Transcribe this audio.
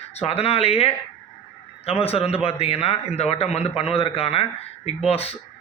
So அதனாலேயே Kamal sir வந்து பார்த்தீங்கன்னா இந்த வட்டம் வந்து பண்ணுவதற்கான பிக் பாஸ்.